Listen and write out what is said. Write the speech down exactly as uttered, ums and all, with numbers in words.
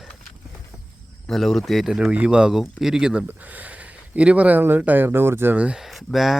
നല്ല വൃത്തിയായിട്ട് തന്നെ ഈ ഭാഗവും ഇരിക്കുന്നുണ്ട്. ഇനി പറയാനുള്ളത് ടയറിനെ കുറിച്ചാണ്. ബാ.